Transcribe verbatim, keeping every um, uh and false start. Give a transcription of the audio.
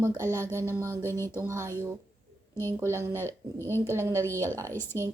Mag-alaga ng mga ganitong hayop. Ngayon ko lang na, ngayon ko lang na-realize. Ngayon.